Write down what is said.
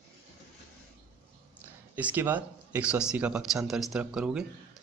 इसके बाद 180 का पक्षांतर इस तरफ करोगे।